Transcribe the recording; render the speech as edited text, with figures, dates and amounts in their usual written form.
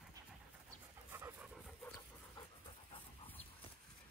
(no speech)